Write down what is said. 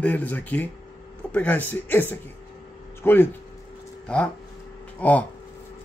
Deles aqui. Vou pegar esse aqui. Escolhido, tá? Ó.